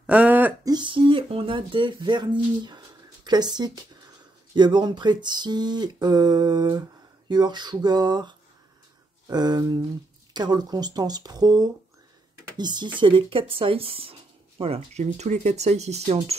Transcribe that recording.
Ici, on a des vernis classiques. Il y a Born Pretty, You Are Sugar, Carole Constance Pro. Ici, c'est les 4 size. Voilà, j'ai mis tous les 4 size ici en dessous.